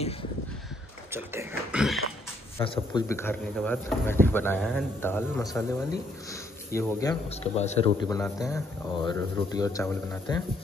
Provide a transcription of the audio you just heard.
चलते हैं। सब कुछ बिखारने के बाद मैंने बनाया है दाल मसाले वाली, ये हो गया। उसके बाद से रोटी बनाते हैं और रोटी और चावल बनाते हैं।